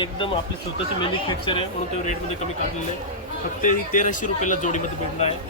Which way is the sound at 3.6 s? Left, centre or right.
Left.